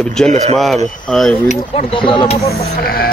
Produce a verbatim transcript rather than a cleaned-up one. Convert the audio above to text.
بتجنس معاها. أيوه بيدخل على.